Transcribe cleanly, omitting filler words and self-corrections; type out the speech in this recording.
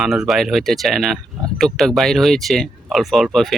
মানুষ বাইর হইতে চায় না। টুকটাক বাইর হয়েছে অল্প অল্প।